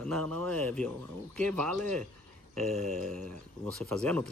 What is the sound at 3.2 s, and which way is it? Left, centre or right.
Speech, right.